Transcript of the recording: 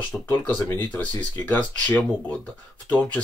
Чтобы только заменить российский газ чем угодно, в том числе.